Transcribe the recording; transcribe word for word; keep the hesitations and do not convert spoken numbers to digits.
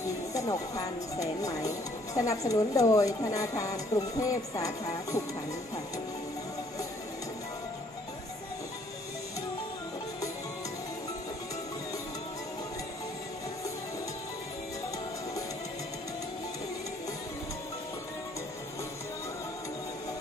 หญิงกนกพันธ์แสนไหม สนับสนุนโดยธนาคารกรุงเทพสาขาขุขันธ์ค่ะ